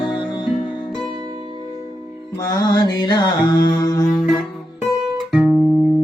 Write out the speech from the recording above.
Manila.